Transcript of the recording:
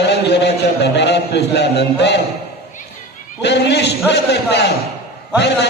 औरंगजेबाच्या दरबारात पोचल्यानंतर कुर्निश न करता.